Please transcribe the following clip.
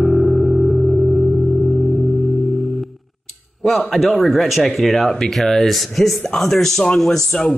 Well, I don't regret checking it out because his other song was so